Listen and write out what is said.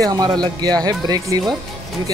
हमारा लग गया है brake lever. You can.